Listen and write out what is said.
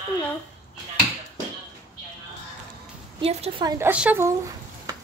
You know. You have to find a shovel.